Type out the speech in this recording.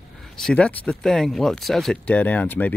See, that's the thing. Well, it says it dead ends. Maybe